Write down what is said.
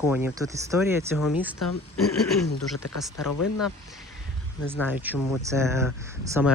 Конів. Тут історія цього міста дуже така старовинна. Не знаю, чому це саме.